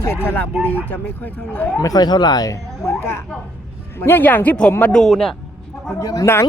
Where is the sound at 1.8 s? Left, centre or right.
Left.